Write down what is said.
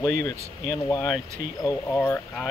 Believe it's Nytorgs.